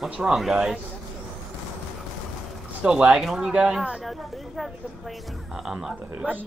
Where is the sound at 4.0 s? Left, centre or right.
Centre.